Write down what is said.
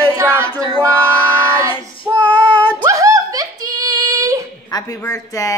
Dr. Watt! What? Woohoo! 50! Happy birthday.